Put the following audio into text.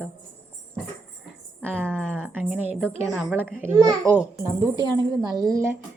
അങ്ങനെ ഇതൊക്കെയാണ് അവളെ കാര്യങ്ങൾ. ഓ, നന്ദൂട്ടിയാണെങ്കിൽ നല്ല